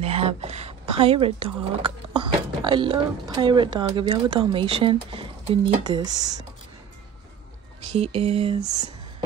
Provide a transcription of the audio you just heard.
They have Pirate Dog. Oh, I love Pirate Dog. If you have a Dalmatian, you need this. He is.